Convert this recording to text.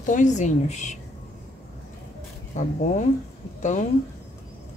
Botõezinhos, tá bom? Então,